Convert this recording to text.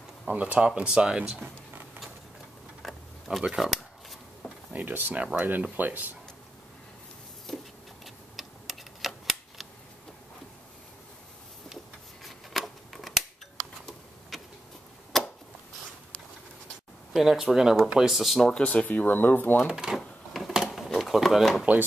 On the top and sides of the cover. They just snap right into place. Okay, next we're going to replace the Snorkis. If you removed one, you'll clip that into place.